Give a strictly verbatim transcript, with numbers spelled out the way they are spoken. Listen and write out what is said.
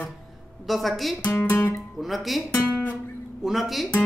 Dos aquí, uno aquí, uno aquí.